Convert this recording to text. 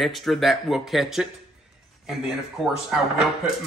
Extra, that will catch it. And then, of course, I will put